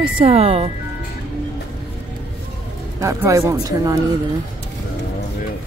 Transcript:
Carousel. That probably won't turn on either. No, yeah.